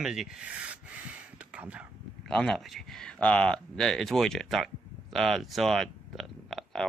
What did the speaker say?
Calm down. Calm down, Luigi. It's Voyager. Sorry. So I